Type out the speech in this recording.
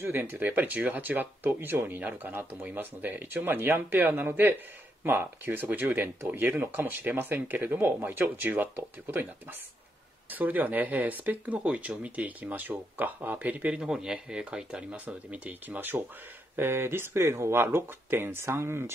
充電というとやっぱり 18W 以上になるかなと思いますので、一応2A なので、急速充電と言えるのかもしれませんけれども、一応 10W ということになってます。それではね、スペックの方一応見ていきましょうか。ペリペリの方にね、書いてありますので見ていきましょう。ディスプレイの方は6.3インチ。